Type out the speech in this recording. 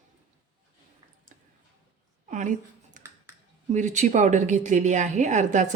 आणि मिरची पावडर घेतलेली आहे अर्धा.